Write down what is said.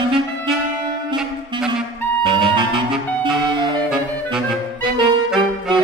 (no speech)